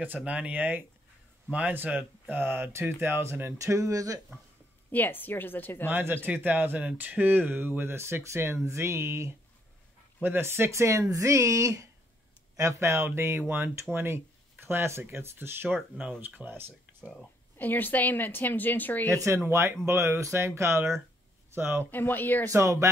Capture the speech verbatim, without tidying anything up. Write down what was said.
It's a ninety-eight. Mine's a uh, two thousand two, is it? Yes, yours is a two thousand. Mine's a two thousand two with a six N Z, with a six N Z F L D one twenty Classic. It's the short nose classic. So. And you're saying that Tim Gentry. It's in white and blue, same color. So. And what year is So it?